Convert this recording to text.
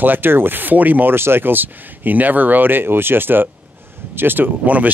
Collector with 40 motorcycles. He never rode it. It was just one of his